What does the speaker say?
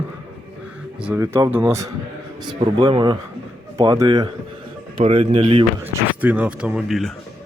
Завітав до нас з проблемою: падає передня ліва частина автомобіля.